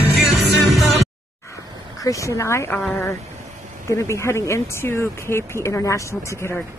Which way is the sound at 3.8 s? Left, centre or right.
Left.